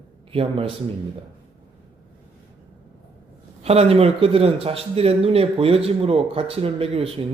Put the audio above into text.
귀한 말씀입니다. 하나님을 그들은 자신들의 눈에 보여짐으로 가치를 매길 수 있는.